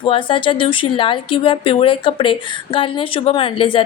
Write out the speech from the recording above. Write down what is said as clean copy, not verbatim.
उपवासाच्या दिवशी लाल किंवा पिवळे कपडे घालणे शुभ मानले जाते.